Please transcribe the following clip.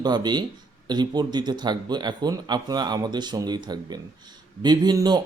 ভাবে রিপোর্ট দিতে থাকবো। এখন আপনারা আমাদের সঙ্গেই থাকবেন। বিভিন্ন।